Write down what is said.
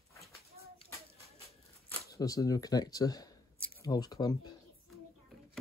So there's the new connector, hose clamp.